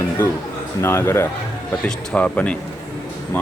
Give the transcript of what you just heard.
ಒಂದು ನಾಗರ ಪ್ರತಿಷ್ಠಾಪನೆ.